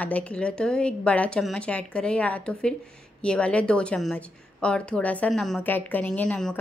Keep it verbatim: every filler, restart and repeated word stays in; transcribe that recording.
आधा किलो तो एक बड़ा चम्मच ऐड करें या तो फिर ये वाले दो चम्मच। और थोड़ा सा नमक ऐड करेंगे। नमक।